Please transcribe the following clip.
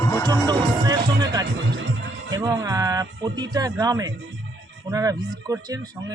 প্রচণ্ড উৎসাহের সঙ্গে কাজ করছেন এবং প্রতিটা গ্রামে ওনারা ভিজিট করছেন, সঙ্গে।